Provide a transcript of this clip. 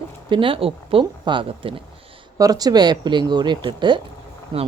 പിന്നെ ഉപ്പും പാകത്തിന്, കുറച്ച് വേപ്പിലയും കൂടി ഇട്ടിട്ട്.